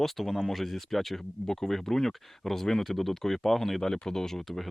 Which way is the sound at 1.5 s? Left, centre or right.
Centre.